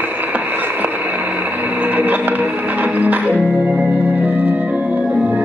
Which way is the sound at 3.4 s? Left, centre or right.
Right.